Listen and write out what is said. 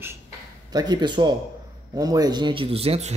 Tá aqui, pessoal, uma moedinha de R$ 200.